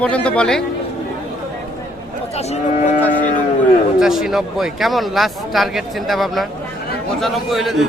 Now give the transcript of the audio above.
পর্যন্ত বলে? 85-90। কেমন লাস্ট টার্গেট চিন্তা ভাবনা? 95 হলে।